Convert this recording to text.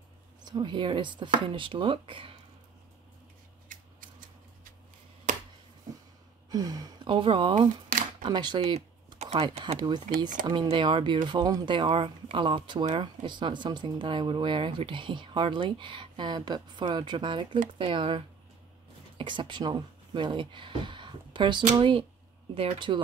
So here is the finished look. Overall, I'm actually quite happy with these. I mean, they are beautiful. They are a lot to wear. It's not something that I would wear every day, hardly. But for a dramatic look, they are exceptional, really. Personally, they're too